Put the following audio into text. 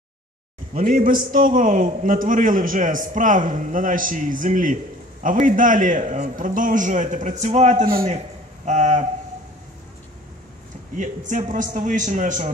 Вони і без того натворили вже справ на нашій землі. А ви й далі продовжуєте працювати на них. Це просто вище нашого.